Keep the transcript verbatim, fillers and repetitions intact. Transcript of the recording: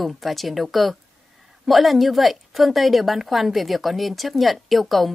Và chiến đấu cơ. Mỗi lần như vậy, phương Tây đều băn khoăn về việc có nên chấp nhận yêu cầu.